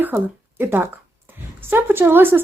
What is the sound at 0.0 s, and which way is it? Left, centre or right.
Speech, right.